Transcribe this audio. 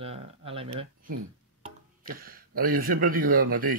A l'AMB. A veure, jo sempre dic el mateix.